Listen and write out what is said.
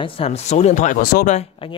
Sàn số điện thoại của shop đây anh.